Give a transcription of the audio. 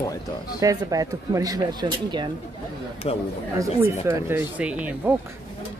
Felzabáltuk Maris version, igen. Az új földőzé én vok.